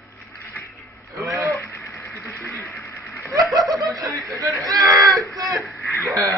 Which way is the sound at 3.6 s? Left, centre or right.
Right.